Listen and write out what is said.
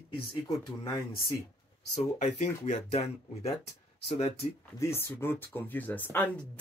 is equal to 9c. So I think we are done with that, so that this should not confuse us. And